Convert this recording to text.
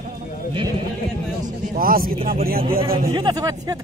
पास कितना बढ़िया दिया था।